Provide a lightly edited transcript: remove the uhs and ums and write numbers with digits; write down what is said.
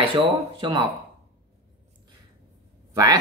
Số 1. Vẽ.